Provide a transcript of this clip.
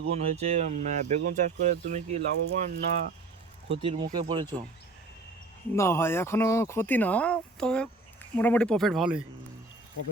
বেগুন হয়েছে, বেগুন চাষ করে তুমি কি লাভবান না ক্ষতির মুখে পড়েছো? না ভাই, এখনও ক্ষতি না, তবে মোটামুটি প্রফিট ভালোই।